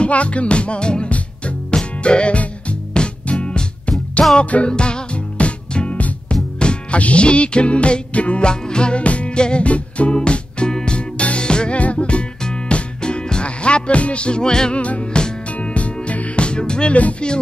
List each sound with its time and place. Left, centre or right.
0.0 s music: left
6.6 s music: left
11.0 s music: left
14.8 s music: left